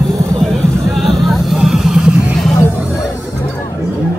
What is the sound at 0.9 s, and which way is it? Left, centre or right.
Vehicle, centre.